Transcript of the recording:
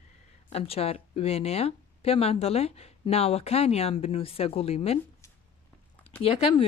ئەم چوار وێنەیە پێمان دەڵێ ناوەکانیان بنووسە گوڵی من. یەکەم.